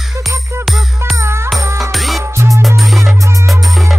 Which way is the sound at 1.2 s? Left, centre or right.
Right.